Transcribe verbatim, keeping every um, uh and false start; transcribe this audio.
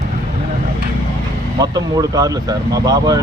మొత్తం మూడు కార్లు సార్. మా బాబాయ్.